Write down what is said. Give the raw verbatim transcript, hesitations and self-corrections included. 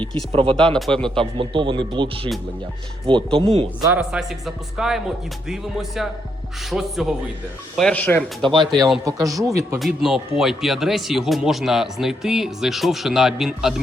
Якісь провода, напевно, там вмонтований блок живлення. Вот, тому зараз ASIC запускаємо і дивимося, що з цього вийде. Перше, давайте я вам покажу. Відповідно, по I P-адресі його можна знайти, зайшовши на адмін.